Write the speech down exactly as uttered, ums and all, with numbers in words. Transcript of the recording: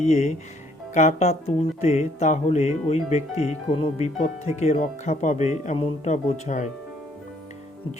দিয়ে কাঁটা তুলতে, তাহলে ওই ব্যক্তি কোনো বিপদ থেকে রক্ষা পাবে এমনটা বোঝায়।